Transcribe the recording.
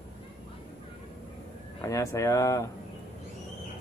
Makanya saya